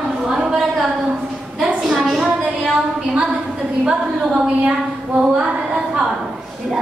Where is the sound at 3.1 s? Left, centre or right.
Centre.